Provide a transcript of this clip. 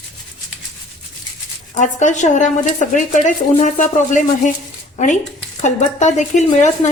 आजकाल शहरामध्ये सगळीकडेच उन्हाचा प्रॉब्लेम आहे आणि खलबत्ता देखील मिळत नाही.